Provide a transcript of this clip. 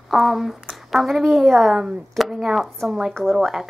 I'm gonna be giving out some like little